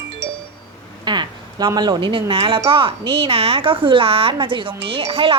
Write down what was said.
อ่ะเรามาโหลดนิดนึงนะ แล้วก็นี่นะก็คือร้านมันจะอยู่ตรงนี้ให้เรา